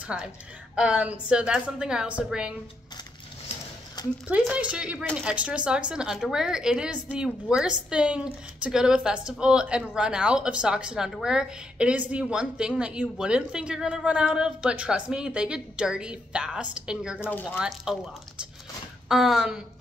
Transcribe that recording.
Time. So that's something I also bring. Please make sure you bring extra socks and underwear. It is the worst thing to go to a festival and run out of socks and underwear. It is the one thing that you wouldn't think you're gonna run out of, but trust me, they get dirty fast and you're gonna want a lot.